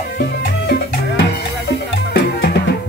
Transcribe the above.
(no speech)